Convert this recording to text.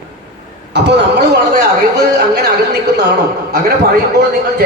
അപ്പോൾ നമ്മൾ വളരെ അറിവ് അങ്ങനെ അകന്നിക്കുന്നതാണോ? അങ്ങനെ പറയുമ്പോൾ നിങ്ങൾ.